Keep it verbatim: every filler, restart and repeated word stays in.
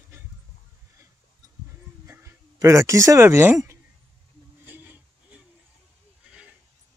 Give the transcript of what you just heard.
Pero aquí se ve bien.